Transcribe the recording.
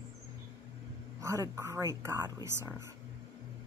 What a great God we serve.